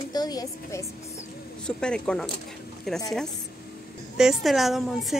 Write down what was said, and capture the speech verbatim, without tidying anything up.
ciento diez pesos. Súper económica. Gracias. De este lado, Monse.